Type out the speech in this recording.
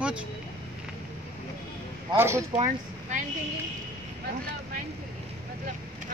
कुछ और कुछ points? Mind thinking मतलब, माइंड थिंकिंग मतलब।